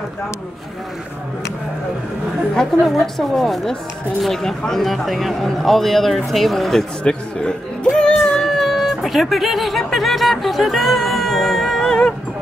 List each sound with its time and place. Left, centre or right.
2.5 s a man's voice: centre
7.0 s a man's voice: centre
7.9 s music: centre
8.5 s music: centre